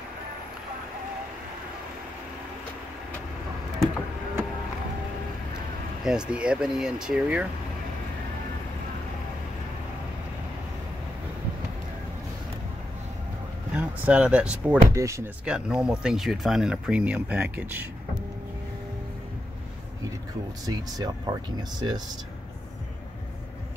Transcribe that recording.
Has the ebony interior. Outside of that Sport Edition, it's got normal things you would find in a premium package. Heated, cooled seats, self-parking assist.